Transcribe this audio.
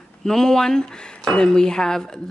Normal one. And then we have